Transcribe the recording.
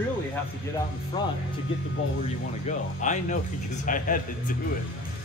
Really have to get out in front to get the ball where you want to go. I know because I had to do it.